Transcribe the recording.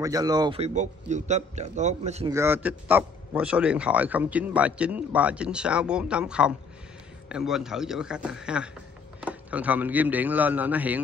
Qua Zalo, Facebook, YouTube, Chợ Tốt, Messenger, TikTok, qua số điện thoại 0939 396 480. Em quên thử cho quý khách nè ha. Thường thường mình ghim điện lên là nó hiện.